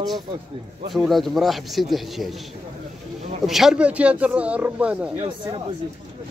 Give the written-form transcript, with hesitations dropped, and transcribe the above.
في ولاد مراح بسيدي حجاج. بشحال بعتي هاد الرمانه؟ 160 أبو زيد.